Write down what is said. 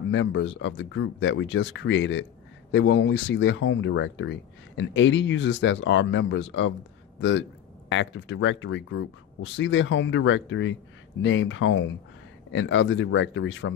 Members of the group that we just created, they will only see their home directory. And ADUsers that are members of the Active Directory group will see their home directory named home and other directories from